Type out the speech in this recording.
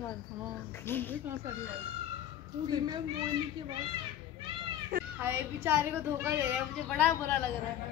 हाँ, ढूंढ कहाँ से आ रही आवाज? फीमेल मोरनी की आवाज। हाय बेचारे को धोखा दे रहे हैं, मुझे बड़ा बुरा लग रहा है।